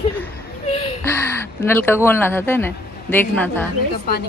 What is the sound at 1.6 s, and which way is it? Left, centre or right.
Speech, centre.